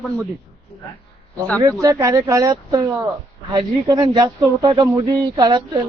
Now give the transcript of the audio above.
पण मोदी. काँग्रेसच्या कार्यकाळात खाजगीकरण जास्त होता का मोदी काळात?